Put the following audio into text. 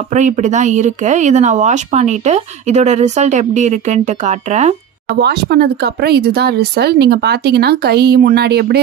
அப்புறம் இப்படி தான் இருக்குது. இதை நான் வாஷ் பண்ணிவிட்டு இதோட ரிசல்ட் எப்படி இருக்குன்ட்டு காட்டுறேன். வாஷ் பண்ணதுக்கப்புறம் இதுதான் ரிசல்ட். நீங்கள் பார்த்தீங்கன்னா கை முன்னாடி எப்படி